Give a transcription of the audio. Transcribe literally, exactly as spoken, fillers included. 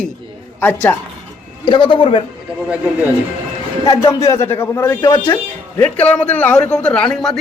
আচ্ছা, এটা কত পড়বেন? এটা পড়বে একদম দুই হাজার। একদম দুই হাজার টাকা। বন্ধুরা দেখতে পাচ্ছেন, রেড কালার মধ্যে লাহোরি কবুতর, রানিং মাদি।